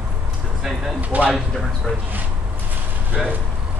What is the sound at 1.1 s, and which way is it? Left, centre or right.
Speech, right.